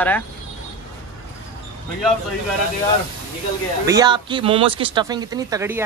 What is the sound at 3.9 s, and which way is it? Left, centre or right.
Speech, centre.